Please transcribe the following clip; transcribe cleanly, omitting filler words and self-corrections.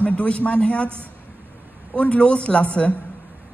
Durch mein Herz und loslasse.